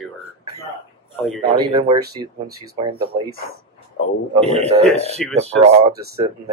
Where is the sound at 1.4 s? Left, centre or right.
Centre.